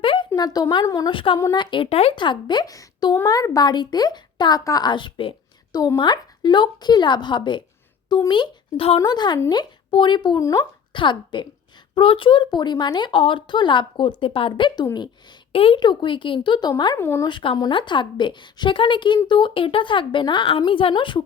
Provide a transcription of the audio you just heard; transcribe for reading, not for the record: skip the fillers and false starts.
না, তোমার মনস্কামনা এটাই থাকবে, তোমার বাড়িতে টাকা আসবে, তোমার লক্ষ্মী লাভ হবে, তুমি ধনধান্যে পরিপূর্ণ থাকবে, প্রচুর পরিমাণে অর্থ লাভ করতে পারবে তুমি। এইটুকুই কিন্তু তোমার মনস্কামনা থাকবে। সেখানে কিন্তু এটা থাকবে না আমি যেন।